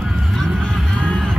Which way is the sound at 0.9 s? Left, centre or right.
Centre.